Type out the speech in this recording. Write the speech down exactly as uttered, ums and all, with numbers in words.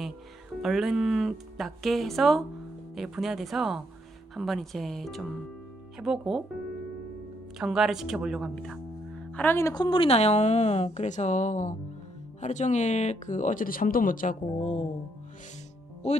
얼른 낫게 해서 내일 보내야 돼서 한번 이제 좀 해보고 경과를 지켜보려고 합니다. 하랑이는 콧물이 나요. 그래서 하루 종일 그 어제도 잠도 못 자고.